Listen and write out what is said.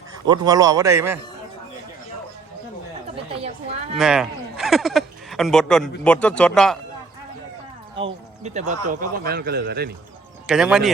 อดหัวเราะว่าได้ไหม ก็เป็นแต่อยากหัว แน่ อันบทดนบทสดๆเนาะ เอามีแต่บอโจก็ว่าแม่นก็เลยได้นี่ ก็ยังว่านี่